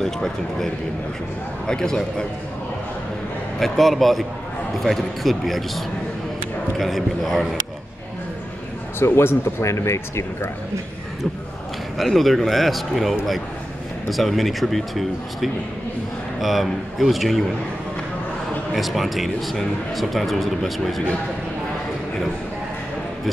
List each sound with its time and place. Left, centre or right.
0.0 s a man's voice: centre
1.7 s a man's voice: centre
3.5 s speech: centre
9.0 s speech: left
12.0 s speech: centre
14.1 s speech: centre
18.7 s speech: centre